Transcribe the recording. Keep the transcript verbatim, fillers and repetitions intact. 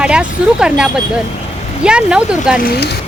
गाड्या सुरू करण्याबद्दल या नवदुर्गांनी.